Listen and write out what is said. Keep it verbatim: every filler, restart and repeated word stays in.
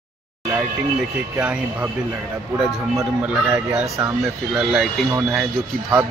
Lighting देखिए क्या ही भव्य लग रहा है, पूरा झूमर उमर लगाया गया है। शाम में फिलहाल लाइटिंग होना है जो कि भव्य।